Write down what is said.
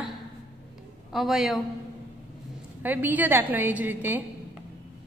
અવયવ. હવે બીજો દાખલો એ જ રીતે.